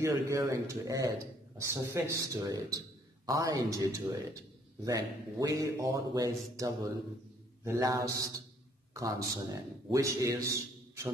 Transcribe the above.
We are going to add a suffix to it, ing to it, then we always double the last consonant, which is